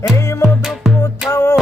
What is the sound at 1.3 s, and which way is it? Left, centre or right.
Music, left.